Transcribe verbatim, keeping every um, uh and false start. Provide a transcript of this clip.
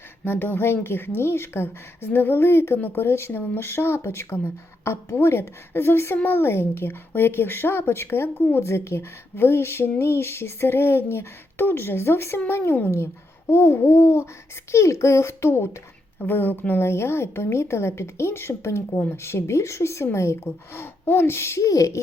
На довгеньких ніжках з невеликими коричневими шапочками, а поряд зовсім маленькі, у яких шапочки, як гудзики, вищі, нижчі, середні, тут же зовсім манюні. Ого, скільки їх тут! Вигукнула я і помітила під іншим пеньком ще більшу сімейку. Он ще і.